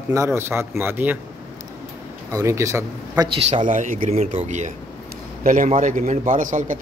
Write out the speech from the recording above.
नर और 7 मादियाँ, और इनके साथ 25 साल एग्रीमेंट हो गया है। पहले हमारा एग्रीमेंट 12 साल का।